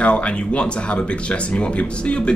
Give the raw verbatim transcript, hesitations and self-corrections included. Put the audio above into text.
And you want to have a big chest and you want people to see your big